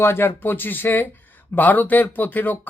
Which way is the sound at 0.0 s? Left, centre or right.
Left.